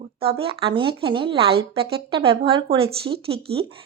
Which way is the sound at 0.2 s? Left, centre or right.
Right.